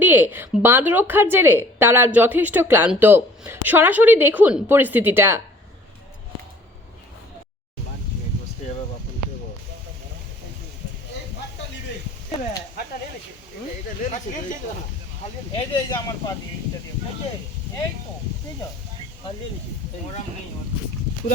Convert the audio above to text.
দিয়ে বাঁধ রক্ষার জেরে তারা যথেষ্ট ক্লান্ত। সরাসরি দেখুন পরিস্থিতিটা। এই যে আমার পা দিয়ে এইটা দিয়ে। এই তো।